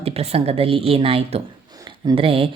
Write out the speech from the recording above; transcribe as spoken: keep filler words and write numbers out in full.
ಪ್ರಸಂಗದಲ್ಲಿ ಏನಾಯಿತು ಅಂದರೆ.